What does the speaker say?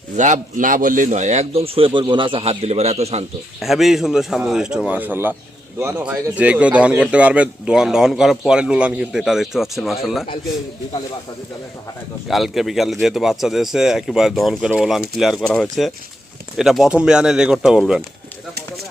যা না বললেই নয়, একদম শুয়ে পড়বে মনে আছে হাত দিলে পরে, এত শান্ত। হেভি সুন্দর শান্তশিষ্ট মাশাআল্লাহ। দোয়ানো হয়ে গেছে। যে কেউ দহন করতে পারবে, দহন করার পরে লুলান কিন্তু এটা দেখতে পাচ্ছেন মাশাআল্লাহ। কালকে বিকালে বাচ্চা দিয়েছে, আমি একটু হাঁটাই দর্শক। কালকে বিকালে যেহেতু বাচ্চা দিয়েছে, একেবারে দহন করে ওলান ক্লিয়ার করা হয়েছে। এটা প্রথম বিয়ানের রেকর্ডটা বলবেন। এটা প্রথমে।